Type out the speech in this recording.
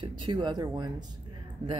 Two other ones that.